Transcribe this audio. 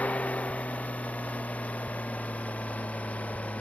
(no speech)